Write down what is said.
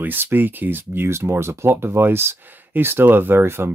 Speak, he's used more as a plot device. He's still a very fun